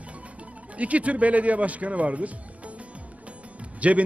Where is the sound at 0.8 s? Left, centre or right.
Right.